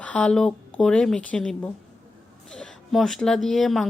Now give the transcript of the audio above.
ভালো করে মেখে নিব। মশলা দিয়ে।